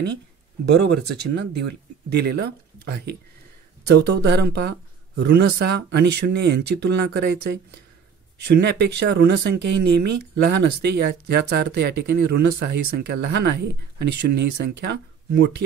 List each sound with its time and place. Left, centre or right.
0.7 s speech: right
8.4 s speech: right